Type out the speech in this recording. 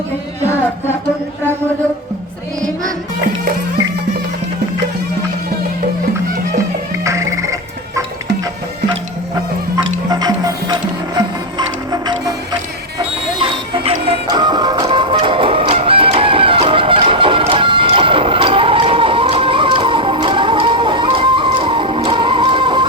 కుంత్రములు Shriman.